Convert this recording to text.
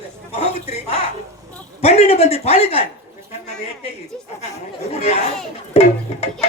మహామంత్రి, 12 మంది పాలికారు.